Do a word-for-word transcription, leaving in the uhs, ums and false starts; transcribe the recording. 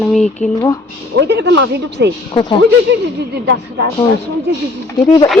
আমি কিনবো। ওই দিকে একটা মাছি ঢুকছে। কোথায়? ওই যে, ওই যে, ওই যে, ওই যে, ডাস, ডাস, ডাস, ওই যে, ওই যে, ওই যে। এরে।